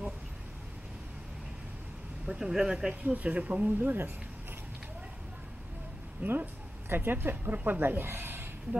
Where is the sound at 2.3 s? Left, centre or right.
Centre.